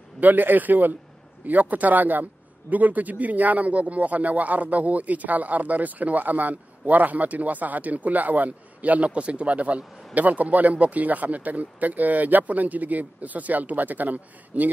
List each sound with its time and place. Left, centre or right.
0.2 s a man's voice: right